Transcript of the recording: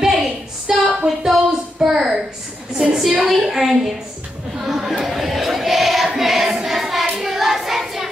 Begging, stop with those birds. Sincerely, Angus. On the day of Christmas, my true love sent to